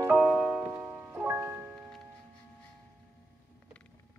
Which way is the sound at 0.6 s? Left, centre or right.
Right.